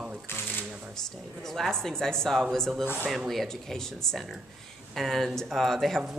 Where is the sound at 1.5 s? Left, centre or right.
Centre.